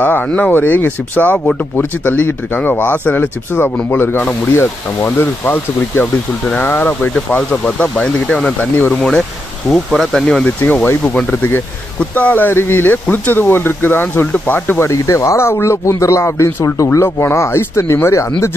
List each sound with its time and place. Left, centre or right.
0.0 s speech: left
9.7 s speech: centre
10.2 s speech: centre
10.6 s speech: left
14.8 s speech: left